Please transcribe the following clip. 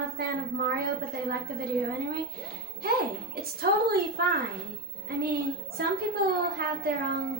A fan of Mario, but they like the video anyway. Hey, it's totally fine. I mean, some people have their own